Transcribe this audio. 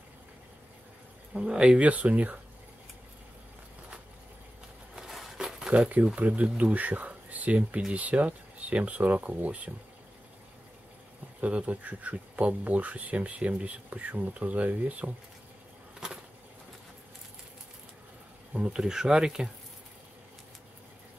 Да, и вес у них, как и у предыдущих, 7,50, 7,48. Вот этот вот чуть-чуть побольше, 7,70 почему-то завесил. Внутри шарики.